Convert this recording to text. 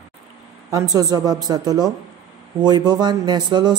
आमचो जबाब जातलो, वैभवान न्हेसलेलो.